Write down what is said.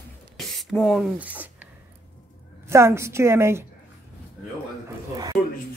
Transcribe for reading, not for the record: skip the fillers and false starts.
Ones. Thanks, Jamie. You're welcome.